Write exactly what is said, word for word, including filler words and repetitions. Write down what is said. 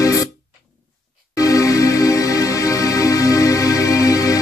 (no speech)